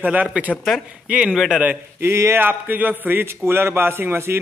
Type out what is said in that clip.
1075 ये इन्वर्टर है। ये आपके जो fridge, cooler, washing machine.